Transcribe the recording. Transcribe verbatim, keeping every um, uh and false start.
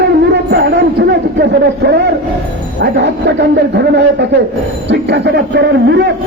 মুরব্বী আরাম ছিল জিজ্ঞাসাবাদ করার? এক হত্যাকাণ্ডের ঘটনায় তাকে জিজ্ঞাসাবাদ করার মুরত।